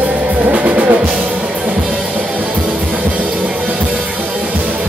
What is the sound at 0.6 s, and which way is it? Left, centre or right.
Music, right.